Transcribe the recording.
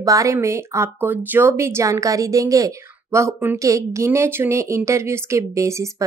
बारे में आपको जो भी जानकारी देंगे वह उनके गिने चुने इंटरव्यूज के बेसिस पर।